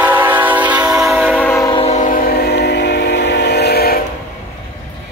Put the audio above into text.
(no speech)